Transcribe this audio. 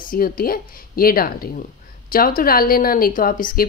होती है, ये डाल रही हूँ। चाहो तो डाल लेना, नहीं तो आप स्किप।